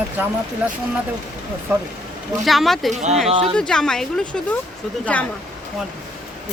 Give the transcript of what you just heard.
জামা plus ওড়নাতে, sorry. জামাতে, হ্যাঁ, শুধু জামা, এগুলো শুধু শুধু জামা। One piece.